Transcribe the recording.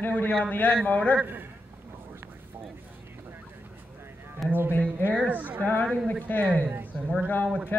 Continuity on the end motor. And we'll be air starting the Ks, and we're going with